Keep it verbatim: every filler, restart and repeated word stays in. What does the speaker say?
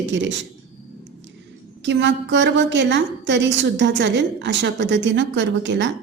रेषा किंवा कर्व केला तरी सुद्धा चालेल. अशा पद्धतीनं कर्व केला.